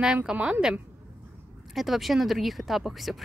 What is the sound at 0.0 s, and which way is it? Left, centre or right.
Speech, centre.